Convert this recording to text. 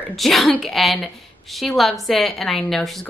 junk, and she loves it, and I know she's